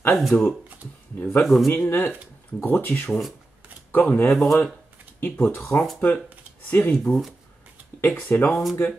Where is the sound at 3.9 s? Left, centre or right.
Left.